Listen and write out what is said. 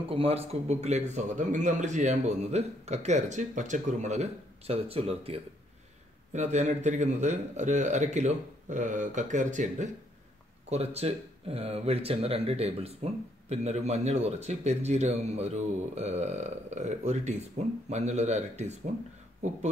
Kumar's cook ബുക്കിലേക്ക് സ്വാഗതം. ഇന്ന് നമ്മൾ ചെയ്യാൻ പോകുന്നത് കക്കയിറച്ചി പച്ചക്കുരുമുളക് ചതച്ചുലർത്തിയത്. ഇതിനകത്ത് ഞാൻ എടുത്തിരിക്കുന്നത് ഒരു 1/2 കിലോ കക്കയിറച്ചിയുണ്ട്, കുറച്ച് വെളിച്ചെണ്ണ 2 ടേബിൾ സ്പൂൺ, പിന്നെ ഒരു മഞ്ഞൾ കുറച്ച്, പെരുംജീരകം ഒരു ടീസ്പൂൺ, മഞ്ഞൾ ഒരു 1/2 ടീസ്പൂൺ, ഉപ്പ്.